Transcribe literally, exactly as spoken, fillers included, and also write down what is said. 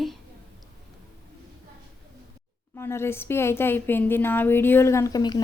మన రెసిపీ అయితే అయిపోయింది. నా వీడియోలు కనుక మీకు.